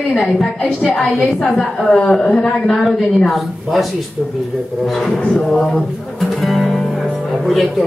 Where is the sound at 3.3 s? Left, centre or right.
Centre.